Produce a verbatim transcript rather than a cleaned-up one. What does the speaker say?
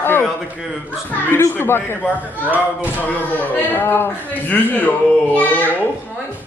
Oh. Had ik uh, weer een stuk gebakken. Meegebakken. Ja, dat is nou heel veel over. Oh. Junior! Mooi.